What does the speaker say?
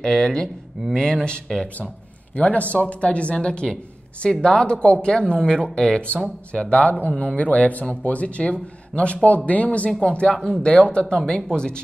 L menos epsilon. E olha só o que está dizendo aqui. Se dado qualquer número epsilon, se é dado um número epsilon positivo, nós podemos encontrar um delta também positivo.